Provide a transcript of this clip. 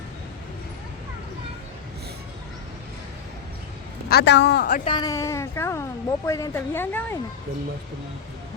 આ તો અટાણે કાં બપોરે તો વ્યાં ગાવાય ને. જન્માષ્ટમી.